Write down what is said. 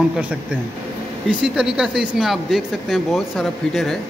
कर सकते हैं। इसी तरीक़ा से इसमें आप देख सकते हैं बहुत सारा फीडर है।